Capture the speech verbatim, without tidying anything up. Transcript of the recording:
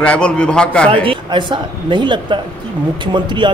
Tribal विभाग का है। ऐसा नहीं लगता कि मुख्यमंत्री।